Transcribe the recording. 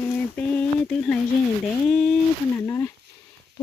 Bé tứ lại rê để con nào nó nè.